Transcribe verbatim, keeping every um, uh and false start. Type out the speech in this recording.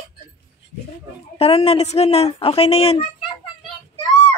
Tara na, let's go na. Okay na yan.